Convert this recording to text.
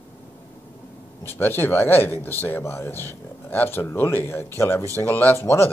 Especially if I got anything to say about it. Absolutely. I kill every single last one of them.